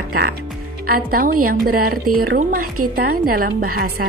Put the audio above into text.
Atau yang berarti rumah kita dalam bahasa